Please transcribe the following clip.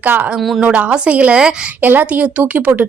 உன்னோட ஆசைகளை எல்லாத்தையும் தூக்கி போட்டு.